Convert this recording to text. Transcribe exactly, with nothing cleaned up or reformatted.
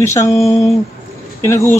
Isang pinag